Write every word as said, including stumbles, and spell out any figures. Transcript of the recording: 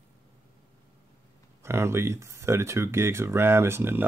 Apparently thirty-two gigs of RAM isn't enough.